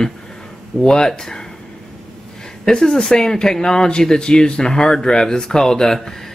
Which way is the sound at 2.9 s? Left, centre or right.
Left.